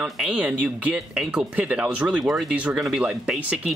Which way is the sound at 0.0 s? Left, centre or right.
Centre.